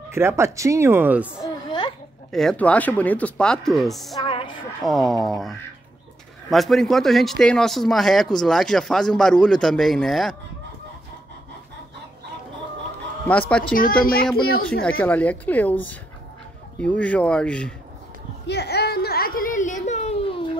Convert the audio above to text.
Criar patinhos? Uhum. É, tu acha bonito os patos? Acho. Ó. Mas por enquanto a gente tem nossos marrecos lá que já fazem um barulho também, né? Mas patinho também é bonitinho. Né? Aquela ali é Cleusa. E o Jorge. E aquele ali não.